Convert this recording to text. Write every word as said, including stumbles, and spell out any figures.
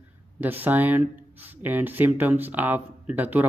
The signs and symptoms of Datura.